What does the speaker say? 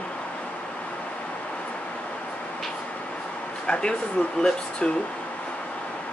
I think this is lips too.